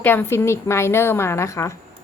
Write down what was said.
แกรม Phoenix Miner มานะคะ